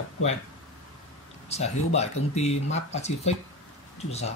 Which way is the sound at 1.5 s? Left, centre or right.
Centre.